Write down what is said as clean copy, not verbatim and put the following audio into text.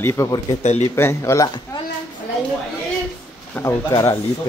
Lipe, porque está el Lipe. Hola. Hola. Hola, A buscar a Lipe.